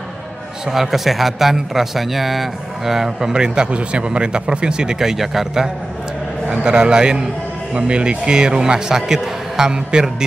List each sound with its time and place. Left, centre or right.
0.7 s speech: centre